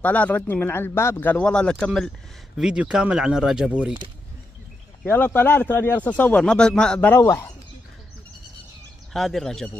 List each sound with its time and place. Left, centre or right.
0.0 s speech: centre
1.2 s speech: centre
2.5 s speech: centre
5.0 s speech: left
6.4 s speech: centre
7.2 s speech: left
9.1 s speech: centre